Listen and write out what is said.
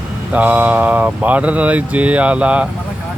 Modernise చేయాలా.